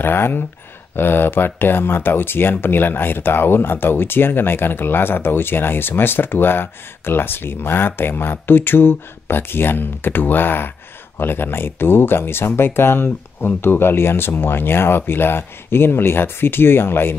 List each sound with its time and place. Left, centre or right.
0.0 s speech: left